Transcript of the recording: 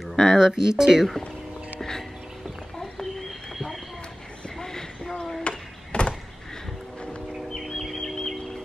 I love you too.